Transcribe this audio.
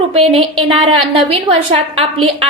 कृपेने येणाऱ्या नवीन वर्षात आपली.